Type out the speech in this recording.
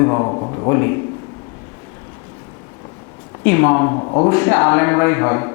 অভিভাবক হবে, ওলি। ইমাম অবশ্যই আলেমরাই হয়।